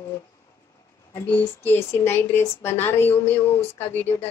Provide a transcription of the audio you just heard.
अभी इसकी ऐसी नई ड्रेस बना रही हूँ मैं, वो उसका वीडियो।